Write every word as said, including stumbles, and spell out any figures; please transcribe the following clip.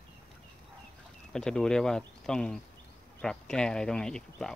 ก็จะดูได้ว่าต้อง ปรับแก้อะไรตรงไหนอีกหรือเปล่า